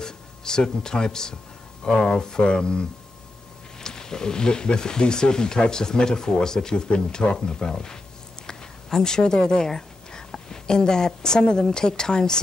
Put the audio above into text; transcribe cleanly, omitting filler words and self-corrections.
Certain types of with these certain types of metaphors that you've been talking about? I'm sure they're there, in that some of them take time.